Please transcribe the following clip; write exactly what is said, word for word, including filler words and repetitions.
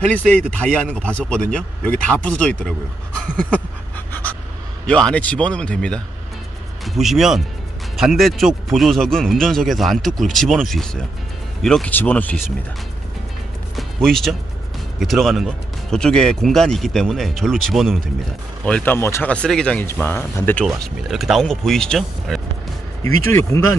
팰리세이드 다이하는 거 봤었거든요. 여기 다 부서져 있더라고요. 이 안에 집어넣으면 됩니다. 보시면 반대쪽 보조석은 운전석에서 안 뜯고 이렇게 집어넣을 수 있어요. 이렇게 집어넣을 수 있습니다. 보이시죠? 이렇게 들어가는 거. 저쪽에 공간이 있기 때문에 절로 집어넣으면 됩니다. 어, 일단 뭐 차가 쓰레기장이지만 반대쪽으로 왔습니다. 이렇게 나온 거 보이시죠? 이 위쪽에 공간이